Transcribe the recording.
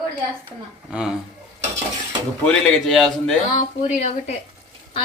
కూడా చేస్తున్నా. ఇంక పూరీలు చేయాల్సిందే. పూరీలు ఒకటే.